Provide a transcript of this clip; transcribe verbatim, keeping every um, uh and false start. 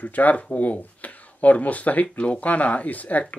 सुचारू हुओ और मुस्तहिक लोकां ना इस एक्ट।